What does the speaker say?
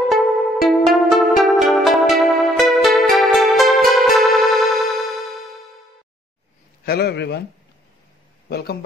Hello everyone, welcome.